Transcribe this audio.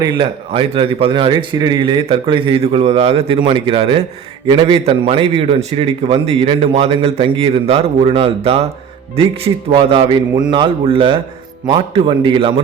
இல்லை. 1916 ஷீரடியிலேயே தற்கொலை செய்து கொள்வதாக தீர்மானிக்கிறாரு. எனவே தன் மனைவியுடன் ஷீரடிக்கு வந்து 2 மாதங்கள் தங்கியிருந்தார். ஒரு நாள் தீக்ஷித்வாதாவின் முன்னால் உள்ள மாட்டு வண்டியில்